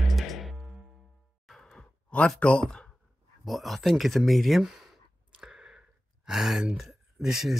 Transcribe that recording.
I've got what I think is a medium, and this is